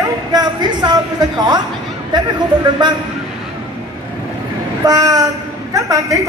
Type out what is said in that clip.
Ra phía sau cái sân cỏ, tránh cái khu vực đường băng. Và các bạn kỹ.